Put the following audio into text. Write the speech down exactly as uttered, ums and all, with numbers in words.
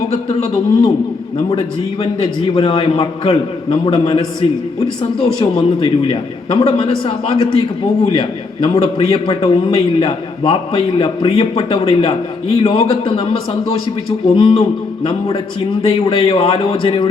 ലോകത്തുള്ളതൊന്നും നമ്മുടെ ജീവന്റെ ജീവനായ മക്കൾ നമ്മുടെ മനസ്സിൽ ഒരു സന്തോഷവും വന്നു തരൂല. നമ്മുടെ മനസ്സ് ആ ഭാഗത്തേക്ക് പോകൂല. നമ്മുടെ പ്രിയപ്പെട്ട ഉമ്മയില്ല, വാപ്പയില്ല, പ്രിയപ്പെട്ടവരില്ല. ഈ ലോകത്ത് നമ്മെ സന്തോഷിപ്പിച്ചു ഒന്നും നമ്മുടെ ചിന്തയുടെയോ ആലോചനയുടെയോ.